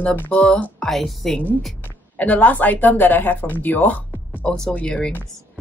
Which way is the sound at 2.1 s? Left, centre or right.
Left.